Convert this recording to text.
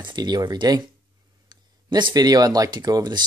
Video every day. In this video, I'd like to go over the